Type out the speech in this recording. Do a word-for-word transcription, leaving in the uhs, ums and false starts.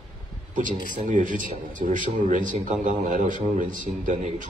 不仅是三个月之前了，就是深入人心，刚刚来到深入人心的那个。